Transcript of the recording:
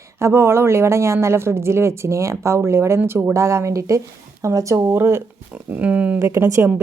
അപ്പോൾ ഓളെ ഉള്ളിവട ഞാൻ നല്ല ഫ്രിഡ്ജിൽ വെച്ചിന്. അപ്പോൾ ആ ഉള്ളിവട ഒന്ന് ചൂടാകാൻ വേണ്ടിയിട്ട് നമ്മളെ ചോറ് വെക്കണ ചെമ്പ്.